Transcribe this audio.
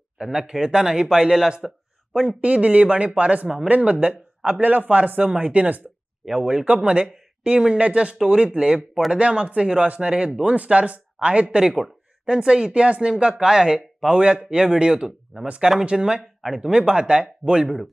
त्यांना खेळतानाही पाहिलेलं असतं. पण टी दिलीप आणि पारस म्हांब्रेंबद्दल आपल्याला फारसं माहिती नसतं. या वर्ल्ड कपमध्ये टीम इंडियाच्या स्टोरीतले पडद्यामागचे हिरो असणारे हे दोन स्टार्स आहेत तरी कोण, त्यांचा इतिहास नेमका काय आहे, पाहूयात या व्हिडिओतून. नमस्कार, मी चिन्मय आणि तुम्ही पाहताय बोल भिडू.